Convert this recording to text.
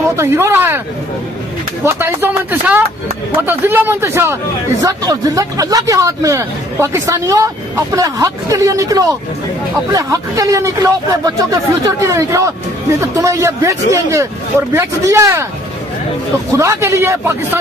वो तो हीरो रहा है। वो तइज़्ज़ो मन तशा व तुज़िल्लु मन तशा। इज्जत और जिल्लत अल्लाह के हाथ में है। पाकिस्तानियों, अपने हक के लिए निकलो, अपने हक के लिए निकलो, अपने बच्चों के फ्यूचर के लिए निकलो, नहीं तो तुम्हें ये बेच देंगे और बेच दिया है। तो खुदा के लिए पाकिस्तान।